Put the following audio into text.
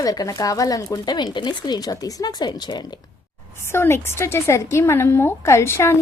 ఎవరికైనా కావాలనుకుంటే వెంటనే స్క్రీన్ షాట్ తీసి నాకు సెండ్ చేయండి. సో నెక్స్ట్ వచ్చేసరికి మనము కల్షాని.